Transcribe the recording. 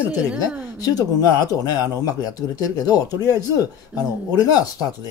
のテレビね。修斗君があとね、うまくやってくれてるけど、とりあえず、俺がスタートで。